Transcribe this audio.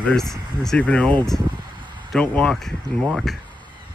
There's even an old don't walk and walk.